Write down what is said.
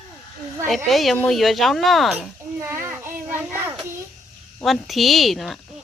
Es peb yuav mus yuav zaub noj. Vas thiv no.